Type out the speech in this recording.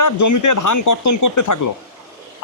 জমিতে ধান কর্তন করতে থাকলো।